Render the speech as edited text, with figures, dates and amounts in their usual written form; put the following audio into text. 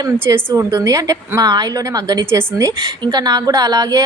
చేస్తూ ఉంటుంది. అంటే మా ఆయిల్లోనే మగ్గనిచ్చేస్తుంది. ఇంకా నాకు కూడా అలాగే.